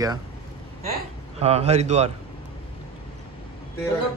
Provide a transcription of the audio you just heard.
गया। हैं? हाँ, हरिद्वार।